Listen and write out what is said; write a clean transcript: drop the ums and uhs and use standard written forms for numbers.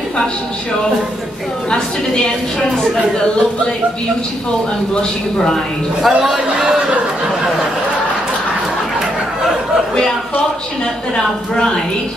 Fashion show has to be the entrance of the lovely, beautiful and blushing bride. I want you! We are fortunate that our bride,